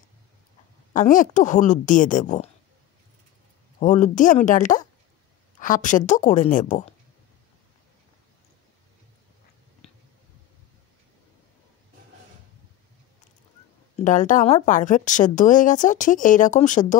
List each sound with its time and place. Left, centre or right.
0.9 s a woman's voice: left
3.8 s a woman's voice: left
14.0 s a woman's voice: left